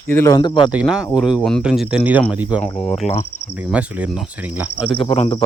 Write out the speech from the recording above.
இதில் வந்து பார்த்திங்கன்னா ஒரு 1.5 இன்ச்சு தண்ணி தான் மதிப்பு அவ்வளோ வரலாம் அப்படிங்கிற மாதிரி சொல்லியிருந்தோம். சரிங்களா? அதுக்கப்புறம் வந்து.